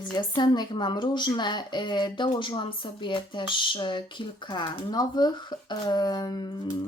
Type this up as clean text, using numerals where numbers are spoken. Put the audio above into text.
Z wiosennych mam różne. Dołożyłam sobie też kilka nowych.